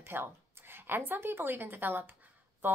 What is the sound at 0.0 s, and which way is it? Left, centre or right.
A woman's voice, right.